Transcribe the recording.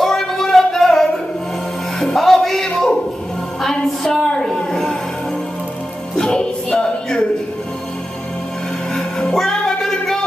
Sorry for what I've done. I'm evil. I'm sorry. It's not good. Where am I gonna go?